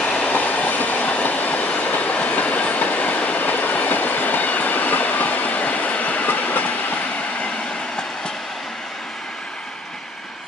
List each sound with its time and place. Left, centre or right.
0.0 s train: left
0.3 s train: left